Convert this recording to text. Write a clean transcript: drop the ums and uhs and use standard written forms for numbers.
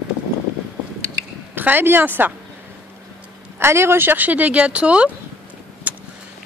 Très bien ça. Allez rechercher des gâteaux.